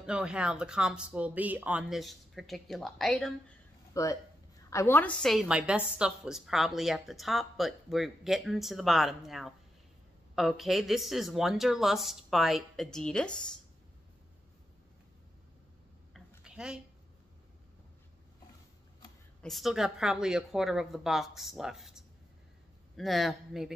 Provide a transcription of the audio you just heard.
Know how the comps will be on this particular item, but I want to say my best stuff was probably at the top, but we're getting to the bottom now. Okay, this is Wonderlust by Adidas. Okay. I still got probably a quarter of the box left. Nah, maybe.